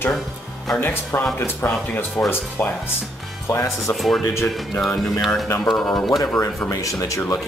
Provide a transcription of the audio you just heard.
Our next prompt it's prompting us for is class. Class is a 4-digit numeric number or whatever information that you're looking.